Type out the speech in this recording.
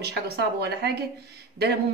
مش حاجة صعبة ولا حاجة. ده ليمون.